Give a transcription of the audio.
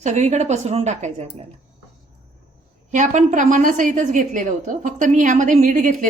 सगळीकडे पसरून टाकायचं आहे आपल्याला. हे आपण प्रमाणासहितच घेतलेलं होतं, फक्त मी ह्यामध्ये मीठ घेतले.